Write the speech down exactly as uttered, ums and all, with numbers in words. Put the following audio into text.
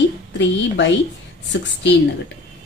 Three by sixteen എന്ന് കിട്ടും.